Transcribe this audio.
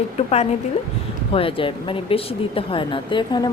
একটু পানি দিলে হয়ে যায়, মানে বেশি দিতে হয় না। তো এখানে।